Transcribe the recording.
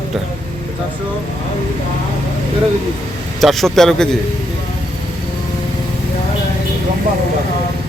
413 KG. 413 KG. লম্বা।